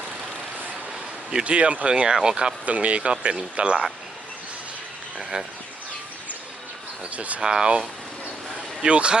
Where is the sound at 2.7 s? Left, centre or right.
Right.